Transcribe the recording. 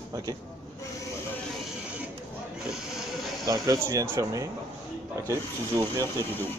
OK. Donc là, tu viens de fermer. OK. Puis tu dis ouvrir tes rideaux.